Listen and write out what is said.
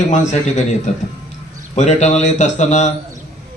माणसं या ठिकाणी येतात. पर्यटनाला येत असताना.